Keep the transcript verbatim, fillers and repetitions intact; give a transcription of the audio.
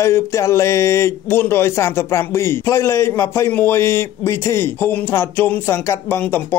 ផ្ទះលេខបួនរយសាមសិបប្រាំ B ផ្លូវលេខម្ភៃមួយ B T ភូមិត្នោតជុំ សង្កាត់បឹងតំព